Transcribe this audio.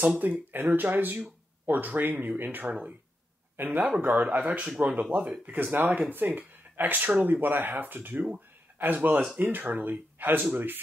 Something energize you or drain you internally? And in that regard, I've actually grown to love it because now I can think externally what I have to do, as well as internally, how does it really feel?